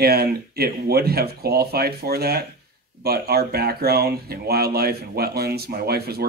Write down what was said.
And it would have qualified for that, but our background in wildlife and wetlands, my wife was working.